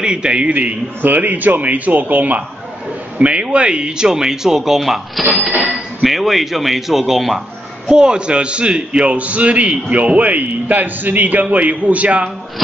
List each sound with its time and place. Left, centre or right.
0.0 s a man's voice: centre; by 2.4 s right
3.2 s a man's voice: right; by 7.4 s centre
7.9 s a man's voice: centre